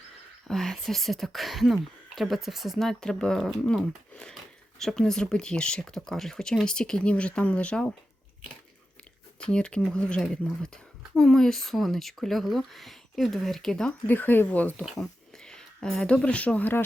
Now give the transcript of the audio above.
Це все так, ну, треба це все знати, треба, ну, щоб не зробити гірше, як то кажуть. Хоча він стільки днів вже там лежав, ті нирки могли вже відмовити. О, моє сонечко лягло і в дверки, да? Дихає воздухом. Добре, що гараж.